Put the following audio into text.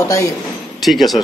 होता है ये। ठीक है सर।